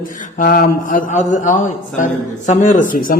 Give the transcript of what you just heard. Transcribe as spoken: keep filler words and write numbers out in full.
ആ, അത് അത് ആ സമീർ റിസ്വി.